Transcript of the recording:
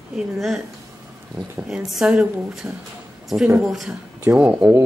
Even that. Okay. And soda water. Spring water. Do you want all